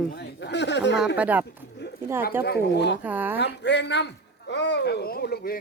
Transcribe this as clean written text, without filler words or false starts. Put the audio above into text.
เอามาประดับที่หน้าเจ้าปู่นะคะ ทำเพลงนำเออพูดเรื่องเพลง